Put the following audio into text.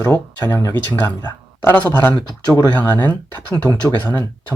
전역력이 증가합니다. 따라서 바람이 북쪽으로 향하는 태풍 동쪽에서는